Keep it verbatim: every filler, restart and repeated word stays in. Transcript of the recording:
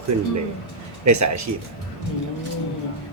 ขึ้นในในสายอาชีพ อืม